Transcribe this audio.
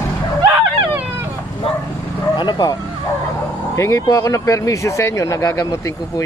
Ano po? Hingi po ako ng permission sa inyo, nagagamutin ko po.